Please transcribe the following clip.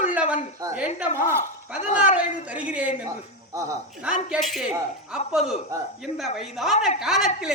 உள்ளவன் வேண்டமா 16 வயது தருகிறேன் என்று நான் கேட்டேன். அப்போது இந்த வயதான காலத்திலே.